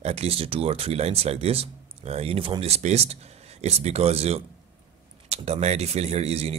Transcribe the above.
At least 2 or 3 lines like this, uniformly spaced. It's because the magnetic field here is